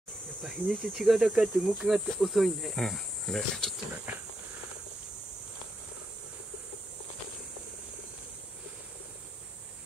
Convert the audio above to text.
やっぱ日にち違うだけあって動きが遅いね。うん、ね、ちょっとね。